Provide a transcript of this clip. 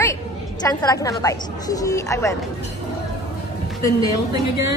Great. 10 said I can have a bite. Hee hee, I win. The nail thing again.